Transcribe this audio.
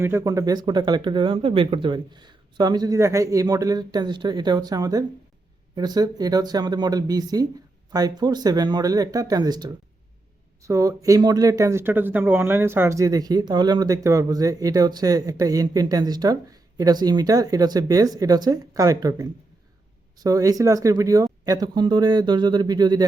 Emitter, কোনটা base, কোনটা collector আমরা বের করতে পারি। সো আমি যদি দেখাই এই মডেলের ট্রানজিস্টর, এটা হচ্ছে আমাদের মডেল BC547 মডেলের একটা ট্রানজিস্টর। সো এই মডেলের ট্রানজিস্টরটা যদি আমরা অনলাইনে সার্চ দিয়ে দেখি, তাহলে আমরা দেখতে পারবো যে এটা হচ্ছে একটা এনপিএন ট্রানজিস্টর, এটা হচ্ছে ইমিটার, এটা হচ্ছে বেস, এটা হচ্ছে collector pin. So এই ছিল আজকের ভিডিও। এতক্ষণ ধরে ধৈর্য ধরে ভিডিও।